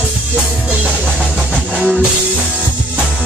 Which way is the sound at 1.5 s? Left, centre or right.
Centre.